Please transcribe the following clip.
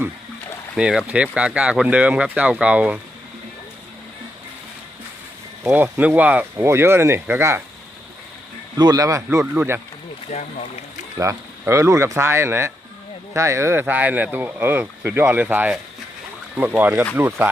นี่ครับเชฟกาก้าคนเดิมครับเจ้าเก่า โอ้นึกว่าโอ้เยอะเลยนี่กาก้า รูดแล้วป่ะรูดยัง รูดยางหนออยู่นะ เหรอเออรูดกับทรายนั่นแหละ ใช่เออทรายนั่นแหละตัวเออสุดยอดเลยทรายอะ เมื่อก่อนก็รูดทราย